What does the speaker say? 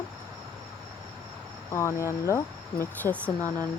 ఆనియన్లో mix చేస్తున్నానండి.